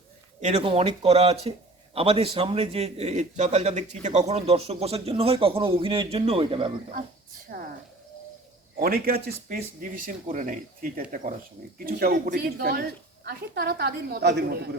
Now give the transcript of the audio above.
এরকম অনেক করা আছে। আমাদের সামনে যে চাতালটা দেখছি, এটা কখনো দর্শক বসার জন্য হয়, কখনো অভিনয়ের জন্য এটা ব্যবহৃত হয়। আচ্ছা। অনেকে আছে স্পেস ডিভিশন করে নেয় থিয়েটারটা করার সময়, কিছুটা উপরে কিছুটা দল নিচে। আসে তারা তাদের মতো তাদের মতো করে।